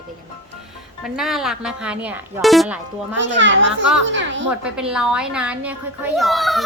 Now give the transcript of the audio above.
มันน่ารักนะคะเนี่ยหยอดมาหลายตัวมากเลยมาม่าก็หมดไปเป็นร้อยนะเนี่ยค่อยๆหยอดที